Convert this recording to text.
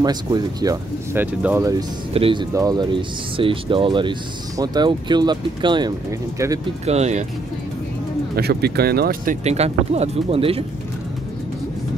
Mais coisa aqui, ó. 7 dólares, 13 dólares, 6 dólares. Quanto é o quilo da picanha? A gente quer ver picanha. Não achou picanha não? Acho que tem carne pro outro lado, viu? Bandeja.